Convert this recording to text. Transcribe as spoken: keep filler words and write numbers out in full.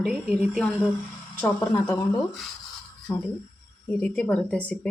ನೋಡಿ, ಈ ರೀತಿ ಒಂದು ಚಾಪರ್ನ ತಗೊಂಡು ನೋಡಿ, ಈ ರೀತಿ ಬರುತ್ತೆ ಸಿಪ್ಪೆ.